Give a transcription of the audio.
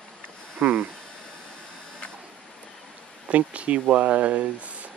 I think he was.